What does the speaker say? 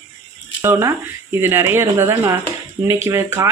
இது நிறைய இருந்தால் தான் நான் இன்றைக்கி.